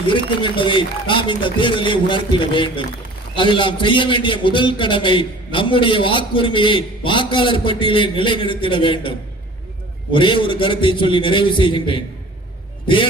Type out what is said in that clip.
இருக்கும் என்பதை நாம் இந்த தேர்தலை உணர்த்திட வேண்டும். அதில் நாம் செய்ய வேண்டிய முதல் கடமை நம்முடைய வாக்குரிமையை வாக்காளர் பட்டியலில் நிலைநிறுத்திட வேண்டும். ஒரே ஒரு கருத்தை சொல்லி நிறைவு செய்கின்றேன்.